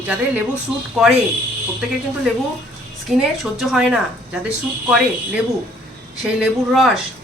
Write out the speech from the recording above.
যাদের লেবু স্যুট করে, প্রত্যেকের কিন্তু লেবু স্কিনে সহ্য হয় না, যাদের স্যুট করে লেবু, সেই লেবুর রস।